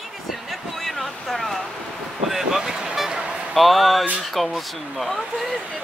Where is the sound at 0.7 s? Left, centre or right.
Centre.